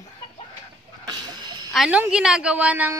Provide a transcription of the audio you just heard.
Anong ginagawa ng